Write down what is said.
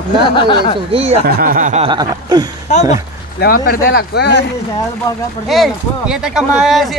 Nano y su guía. Le va a perder la cueva. Y esta camarada.